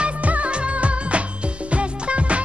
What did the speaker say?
मस्ताना। रास्ता।